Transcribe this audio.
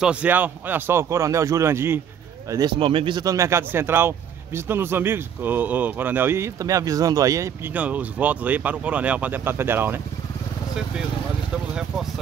Social, olha só o Coronel Jurandir, nesse momento, visitando o Mercado Central, visitando os amigos, o coronel, e também avisando aí, pedindo os votos aí para o coronel, para deputado federal, né? Com certeza, nós estamos reforçando.